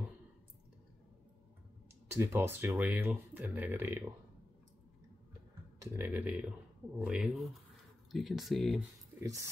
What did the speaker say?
To the positive rail and negative to the negative rail. You can see it's